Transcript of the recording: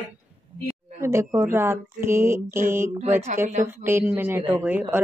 देखो रात के 1:15 हो गई और।